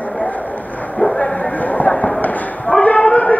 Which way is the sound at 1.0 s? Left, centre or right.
Left.